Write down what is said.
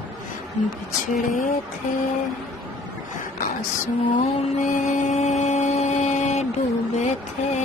बिछड़े थे, आंसुओं में डूबे थे।